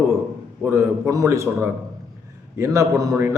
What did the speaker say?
ஒரு பொன்மொழி சொல்கிறார். என்ன பொன்மொழின்னா,